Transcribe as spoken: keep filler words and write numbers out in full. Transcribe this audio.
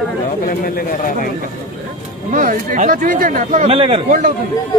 Local MLA గారు ఇట్లా చూపించండి, అట్లా ఎమ్మెల్యే గారు. హోల్డ్ అవుతుంది.